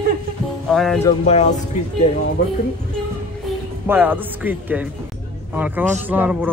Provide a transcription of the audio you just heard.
Aynen canım, bayağı Squid Game ama bakın. Bayağı da Squid Game. Arkadaşlar.